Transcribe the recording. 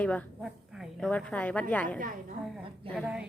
ปะ วัดไผ่นะ วัดไพรวัดใหญ่อะ ใช่ค่ะก็ได้